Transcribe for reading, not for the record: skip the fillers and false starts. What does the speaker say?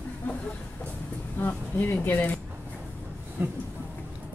Oh, he didn't get any.